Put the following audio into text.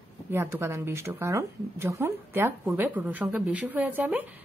ঋণাত্মক আধান বিশিষ্ট, কারণ যখন ত্যাগ করবে প্রোটন সংখ্যা বেশি হয়ে যাবে।